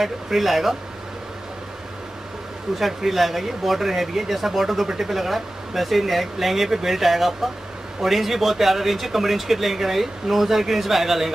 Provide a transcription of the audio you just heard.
Frill आएगा, to side frill आएगा। ये बॉर्डर हैवी है, जैसा बॉर्डर दुपट्टे पे लग रहा है वैसे ही लहंगे पे बेल्ट आएगा आपका। और रेंज भी बहुत प्यारा रेंज है, कम रेंज के लहंगे है, 9000 की रेंज में आएगा लहंगा।